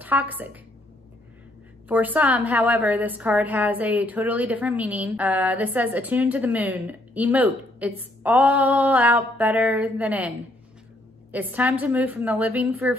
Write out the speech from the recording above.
Toxic. For some, however, this card has a totally different meaning. This says, attune to the moon, emote. It's all out better than in. It's time to move from the living for